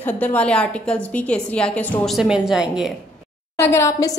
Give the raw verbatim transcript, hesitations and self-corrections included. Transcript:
खद्दर वाले आर्टिकल्स भी केसरिया के स्टोर से मिल जाएंगे। अगर आप में से।